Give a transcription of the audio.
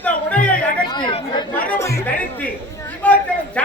உடையை அகற்றி மரபை தரித்து இமாச்சலம்.